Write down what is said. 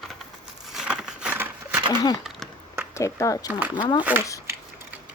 Aha. Tek daha açamadım ama olsun.